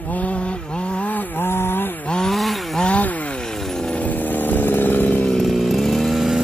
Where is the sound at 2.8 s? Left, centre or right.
Left.